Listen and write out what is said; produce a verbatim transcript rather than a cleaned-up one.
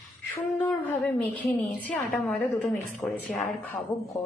সুন্দরভাবে মেখে নিয়েছি, আটা ময়দা দুটো মিক্স করেছি। আর খাবো।